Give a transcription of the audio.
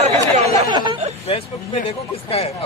Facebook पे देखो किसका है।